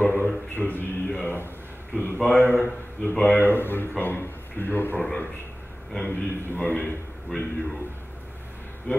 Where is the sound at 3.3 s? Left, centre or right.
Left.